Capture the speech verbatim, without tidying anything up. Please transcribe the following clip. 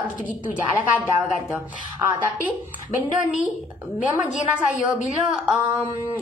Gitu-gitu je, ala kadar kata. Ah, tapi benda ni memang jiran saya bila um,